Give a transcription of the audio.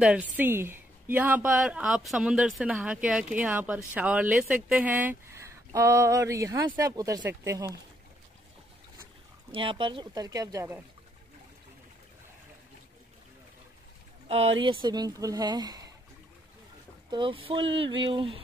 सी, यहाँ पर आप समुद्र से नहा के आके यहाँ पर शावर ले सकते हैं और यहाँ से आप उतर सकते हो। यहाँ पर उतर के आप जा रहे हैं। और ये स्विमिंग पूल है, तो फुल व्यू।